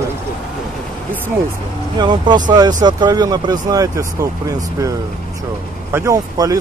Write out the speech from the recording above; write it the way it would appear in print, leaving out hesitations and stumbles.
Без смысла. Не, ну просто, если откровенно признаетесь, то, в принципе, что, пойдем в полицию.